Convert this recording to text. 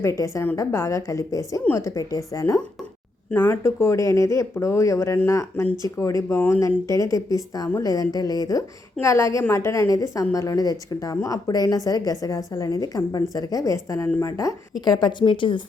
పెట్టేసాను అనమాట. బాగా కలిపేసి మూత పెట్టేశాను. నాటుకోడి అనేది ఎప్పుడో ఎవరన్నా మంచి కోడి బాగుందంటేనే తెప్పిస్తాము, లేదంటే లేదు. ఇంకా అలాగే మటన్ అనేది సమ్మర్లోనే తెచ్చుకుంటాము. అప్పుడైనా సరే గసగసాలు అనేది కంపల్సరిగా వేస్తానన్నమాట. ఇక్కడ పచ్చిమిర్చి.